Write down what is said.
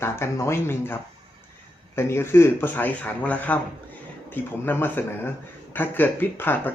ต่างกันน้อยหนึ่งครับ และนี่ก็คือภาษาอีสานวันละคำ ที่ผมนำมาเสนอ ถ้าเกิดผิดพลาดประ